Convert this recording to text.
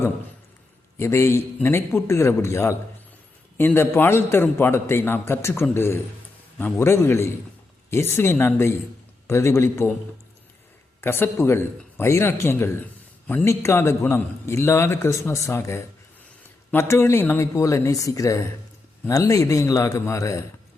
இதை நினைப்பூட்டுகிறபடியால் இந்த பாடல் தரும் பாடத்தை நாம் கற்றுக்கொண்டு நாம் உறவுகளில் இயேசுவின் அன்பை பிரதிபலிப்போம். கசப்புகள், வைராக்கியங்கள், மன்னிக்காத குணம் இல்லாத கிறிஸ்துமஸாக மற்றவர்களை நம்மை போல நேசிக்கிற நல்ல இதயங்களாக மாற.